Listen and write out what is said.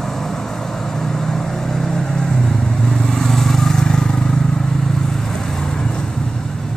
(no speech)